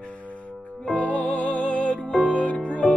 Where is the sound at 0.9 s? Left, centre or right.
Left.